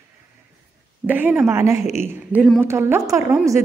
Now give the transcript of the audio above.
ده هنا معناها إيه؟ للمطلقة الرمز.